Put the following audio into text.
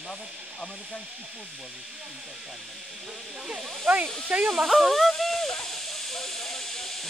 Nawet amerykański futbol jest entertainment. Wait, show your muscles.